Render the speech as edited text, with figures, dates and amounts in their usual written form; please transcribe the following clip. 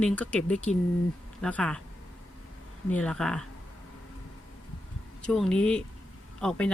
นึงก็เก็บได้กินแล้วค่ะ นี่แหละค่ะ ช่วงนี้ ออกไป